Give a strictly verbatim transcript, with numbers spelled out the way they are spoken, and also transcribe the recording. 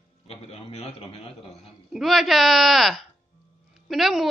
Dua cha. Mina mu.